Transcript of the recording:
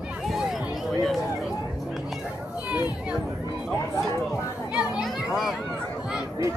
Huh?